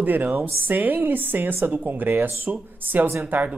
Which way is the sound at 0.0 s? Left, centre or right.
Right.